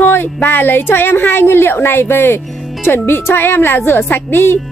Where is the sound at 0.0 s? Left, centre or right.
Left.